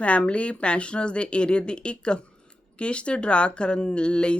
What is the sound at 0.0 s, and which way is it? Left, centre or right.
Speech, left.